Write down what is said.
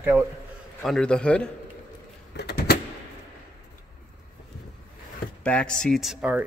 Out under the hood. Back seats are